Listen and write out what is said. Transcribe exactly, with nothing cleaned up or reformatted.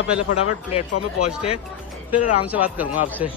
पहले फटाफट प्लेटफॉर्म पे पहुंचते हैं, फिर आराम से बात करूंगा आपसे।